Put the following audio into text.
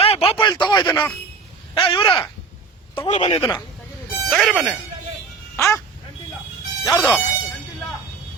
ಏ ಬಾಪ, ಇಲ್ಲಿ ತಗೋ ಇದನ್ನ. ಏ ಇವ್ರ, ತಗೊಳ್ಳಿ ಬನ್ನಿ ಇದನ್ನ, ತಗರಿ ಬನ್ನಿ. ಆ ಯಾರ್ದು?